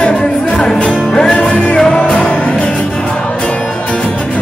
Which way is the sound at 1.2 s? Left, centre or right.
Left.